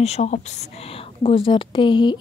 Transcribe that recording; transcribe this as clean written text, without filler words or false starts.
Shops गुजरते ही।